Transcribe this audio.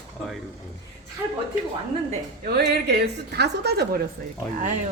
아이고. 잘 버티고 왔는데 여기 이렇게 다 쏟아져 버렸어 이렇게. 아이고. 아유.